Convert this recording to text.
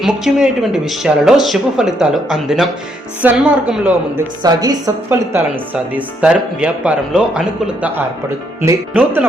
ముఖ్యమైనటువంటి విషయాలలో శుభ ఫలితాలు అందిన సన్మార్గంలో ముందుకు సాగి సత్ఫలితాలను సాధిస్తారు. వ్యాపారంలో అనుకూలత ఏర్పడుతుంది. నూతన